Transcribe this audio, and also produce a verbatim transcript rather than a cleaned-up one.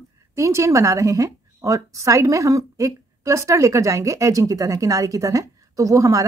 तीन चेन बना रहे हैं और साइड में हम एक क्लस्टर लेकर जाएंगे एजिंग की तरह, किनारे की तरह, तो वो हमारा।